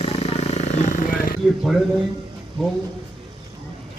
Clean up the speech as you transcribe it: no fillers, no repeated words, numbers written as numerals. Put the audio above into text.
એ સિવાય તકલીફ પડે નહીં બહુ.